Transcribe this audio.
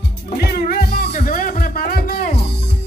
Little Remo, que se vaya preparando.